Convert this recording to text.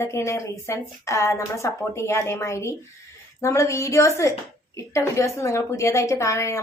ഇതൊക്കെയാണ് റീസൺസ്. നമ്മളെ സപ്പോർട്ട് ചെയ്യുക. അതേമാതിരി നമ്മൾ വീഡിയോസ് ഇട്ട വീഡിയോസ് നിങ്ങൾ പുതിയതായിട്ട് കാണുകയാണെങ്കിൽ.